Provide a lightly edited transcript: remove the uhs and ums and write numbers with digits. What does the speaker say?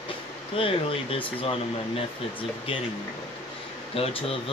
Clearly, this is one of my methods of getting wood. Go to a